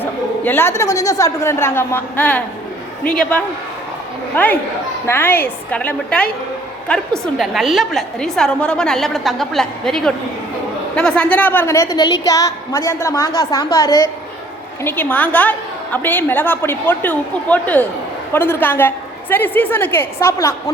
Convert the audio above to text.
எல்லாத்துலையும் கொஞ்சம் கொஞ்சம் சாப்பிட்டுக்கிறேன்றாங்க அம்மா. ஆ, நீங்கப்பா? Hi, nice. கடலை மிட்டாய், கருப்பு சுண்டல். நல்ல பிள்ளை ரீசா, ரொம்ப ரொம்ப நல்ல பிள்ளை, தங்க பிள்ளை. Very good. நம்ம சஞ்சனா பாருங்க, நேற்று நெல்லிக்காய், மதியானத்தில் மாங்காய் சாம்பார், இன்னைக்கு மாங்காய் அப்படியே மிளகாய் பொடி போட்டு உப்பு போட்டு கொண்டு வந்திருக்காங்க. சரி, சீசனுக்கு சாப்பிடலாம்.